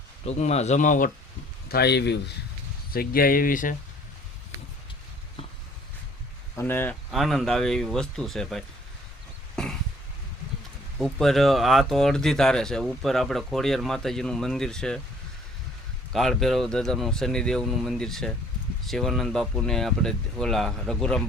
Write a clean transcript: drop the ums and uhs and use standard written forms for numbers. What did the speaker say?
ટૂંકમાં જમાવટ થાય એવી જગ્યા એવી છે અને આનંદ આવે એવી વસ્તુ છે ભાઈ. ઉપર આ તો અડધી ધારે છે, ઉપર આપણે ખોડિયાર માતાજીનું મંદિર છે, કાળ ભૈરવ દાદાનું, શનિદેવનું મંદિર છે, શિવાનંદ બાપુને આપણે ઓલા રઘુરામ.